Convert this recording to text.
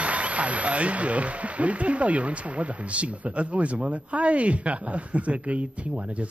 哎呦，我一听到有人唱，我就很兴奋。为什么呢？哎呀，这个歌一听完了就。